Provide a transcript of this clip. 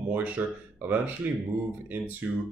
Moisture eventually move into